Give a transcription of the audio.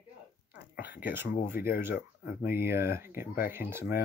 I can get some more videos up of me getting back into